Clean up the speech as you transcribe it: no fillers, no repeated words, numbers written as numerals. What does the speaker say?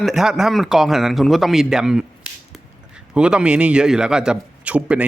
ถ้ามันกองขนาดนั้นคุณก็ต้องมี dam คุณก็ต้องมีนี่เยอะอยู่แล้วก็อาจจะชุบเป็นไอ